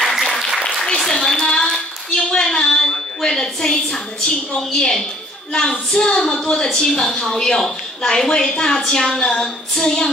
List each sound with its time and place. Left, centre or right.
0.0 s applause: centre
0.6 s applause: left
1.0 s a child's voice: centre
1.4 s a sound: centre
5.5 s a woman's voice: centre